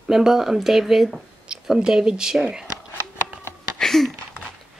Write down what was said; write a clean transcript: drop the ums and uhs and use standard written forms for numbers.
Remember, I'm David from David Show.